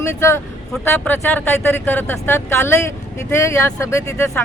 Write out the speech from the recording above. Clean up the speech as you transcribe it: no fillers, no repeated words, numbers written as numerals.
खोटा प्रचार काहीतरी करत असतात. कालही इथे या सभेत इथे.